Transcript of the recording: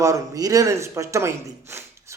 వారు మీరేనని స్పష్టమైంది.